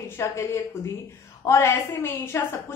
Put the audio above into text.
ईशा के लिए खुद ही, और ऐसे में ईशा सब कुछ।